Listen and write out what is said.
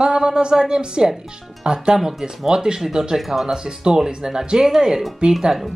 Spava na zadnjem sjedištu. A tamo gdje smo otišli dočekao nas je stol iznenađenja jer je u pitanju.